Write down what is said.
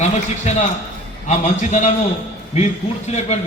క్రమశిక్షణ, ఆ మంచితనము, మీరు కూర్చునేటువంటి.